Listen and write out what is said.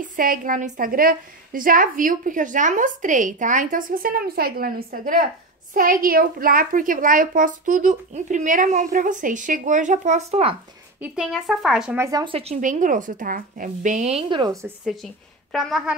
Segue lá no Instagram, já viu, porque eu já mostrei, tá? Então, se você não me segue lá no Instagram, segue eu lá, porque lá eu posto tudo em primeira mão pra vocês. Chegou, eu já posto lá. E tem essa faixa, mas é um cetim bem grosso, tá? É bem grosso esse cetim. Pra amarrar.